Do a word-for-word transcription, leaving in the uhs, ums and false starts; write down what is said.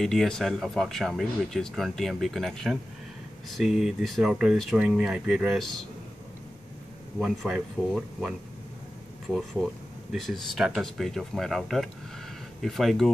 A D S L Afaq Shamil, which is twenty M B connection. See, this router is showing me I P address one five four one four four. This is status page of my router. If I go